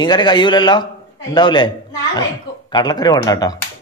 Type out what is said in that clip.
മീൻകറി കഴിയൂലല്ലോ, ഉണ്ടാവൂലേ? കടലക്കറി വേണ്ട കേട്ടോ.